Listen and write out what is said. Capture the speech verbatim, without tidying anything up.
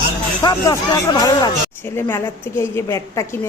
সব দশ টাকা করে, ভালো লাগে। ছেলে মেলার থেকে এই যে ব্যাগটা কিনে।